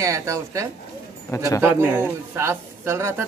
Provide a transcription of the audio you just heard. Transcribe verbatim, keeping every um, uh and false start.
आया था उस टाइम। अच्छा। बाद में आया। सांस चल रहा था।